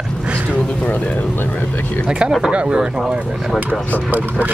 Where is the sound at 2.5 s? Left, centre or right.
Right.